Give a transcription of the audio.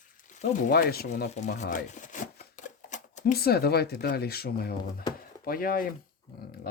То буває, що воно допомагає. Ну все, давайте далі, що ми робимо? Паяємо.